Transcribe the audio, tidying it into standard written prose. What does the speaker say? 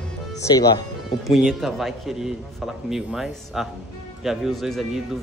Sei lá, o Punheta vai querer falar comigo, mas... Ah, já vi os dois ali.